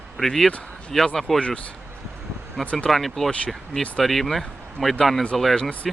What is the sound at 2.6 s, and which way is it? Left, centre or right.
Speech, left.